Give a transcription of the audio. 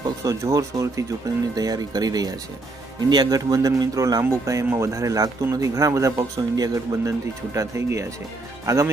પક્ષો જોરશોરથી ચૂંટણીની તૈયારી કરી રહ્યા છે. ઇન્ડિયા ગઠબંધન મિત્રો લાંબુ કાંઈ એમાં વધારે લાગતું નથી. ઘણા બધા પક્ષો ઇન્ડિયા ગઠબંધનથી છૂટા થઈ ગયા છે. આગામી